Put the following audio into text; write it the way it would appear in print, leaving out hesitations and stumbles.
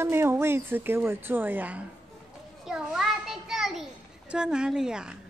没有位置给我坐呀。有啊，在这里。坐哪里呀？